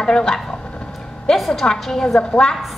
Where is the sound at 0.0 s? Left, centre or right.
Centre.